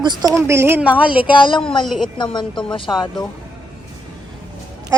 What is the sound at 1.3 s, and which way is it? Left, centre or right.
Speech, centre.